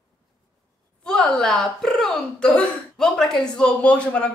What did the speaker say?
Voilà, pronto! Vamos para aquele slow motion maravilhoso.